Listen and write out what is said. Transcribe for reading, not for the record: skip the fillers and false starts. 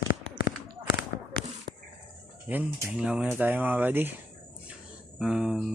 Yan, pahinga muna tayo mga buddy.